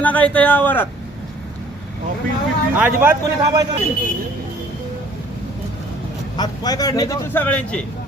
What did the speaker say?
नका इथं या आवारात अजिबात कोणी थांबायचं नाही. हातपाय काढण्याचे सगळ्यांचे.